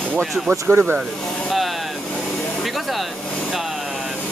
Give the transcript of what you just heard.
What's good about it? Because.